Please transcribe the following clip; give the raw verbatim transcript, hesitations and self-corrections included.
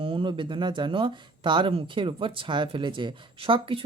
মৌন বেদনা যেন তার মুখের উপর ছায়া ফেলেছে। সব কিছু।